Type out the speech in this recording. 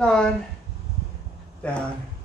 On, down.